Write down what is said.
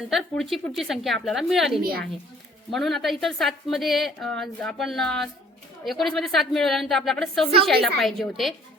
नंतर पुढची पुढची संख्या आपल्याला मिळालेली आहे. म्हणून आता इथं 7 मध्ये आपण 19 मध्ये 7 मिळवल्यानंतर आपल्याकडे 26 यायला पाहिजे होते.